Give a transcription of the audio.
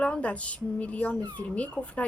Oglądać miliony filmików na